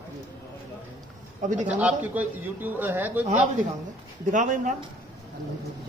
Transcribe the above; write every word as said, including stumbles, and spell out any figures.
अभी दिखाऊंगा। आपकी कोई यूट्यूब है कोई? हाँ अभी दिखाऊंगा, दिखा भाई इमरान।